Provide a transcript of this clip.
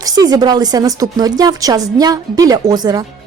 Всі зібралися наступного дня в час дня біля озера.